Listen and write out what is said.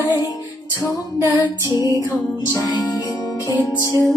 ทุกนาทีของใจยังคิดถึง